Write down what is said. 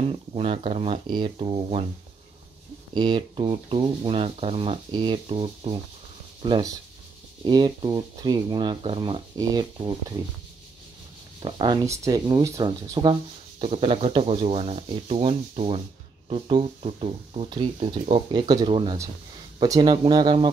ગુણાકારમાં a21, a22 ગુણાકારમાં a22 plus a23 ગુણાકારમાં a23. તો આ નિશ્ચાયકનું વિસ્તરણ છે. શું કામ? તો કે પહેલાં ઘટકો જોવાના: a21 21, 22 22, 23 23. Okay, એક જ રોના છે. પછી એના ગુણાકારમાં.